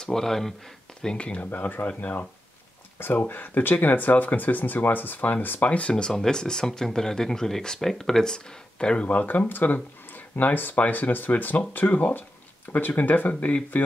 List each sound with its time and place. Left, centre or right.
0.0 s speech: centre
1.0 s speech: left
1.5 s speech: left
1.9 s speech: left
3.2 s speech: left
5.7 s speech: left
9.0 s speech: left
13.3 s speech: left